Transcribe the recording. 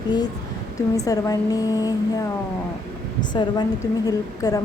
Please तुम्ही सर्वांनी तुम्ही हेल्प करा.